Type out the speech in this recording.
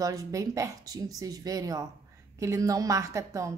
Olhos bem pertinho pra vocês verem, ó, que ele não marca tanto.